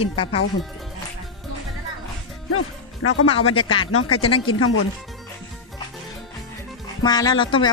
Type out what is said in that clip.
กินปลาเผาคุณ เราก็มาเอาบรรยากาศเนาะใครจะนั่งกินข้างบน มาแล้วเราต้องไป